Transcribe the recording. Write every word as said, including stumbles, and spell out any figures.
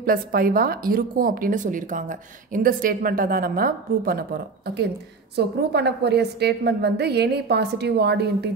Plus ஃபைவாக இருக்கும் அப்படின்னு சொல்லியிருக்காங்க. இந்த ஸ்டேட்மெண்ட்டை தான் நம்ம ப்ரூவ் பண்ண போகிறோம். Okay, so prove பண்ண போகிற ஸ்டேட்மெண்ட் வந்து any positive odd.